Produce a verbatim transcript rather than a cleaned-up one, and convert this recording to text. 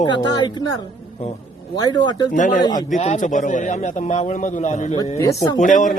कथा ऐकणार, हो. वाईट वाटेल नाही नाही तुम्हाला. अगदी तुमचं बरोबर आहे. आम्ही आता मावळ मधून आलेलो आहे. मग तेच सांगतोय. पुण्यावर.